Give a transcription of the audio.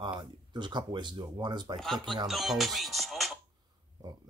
There's a couple ways to do it. One is by clicking on the post. Oh,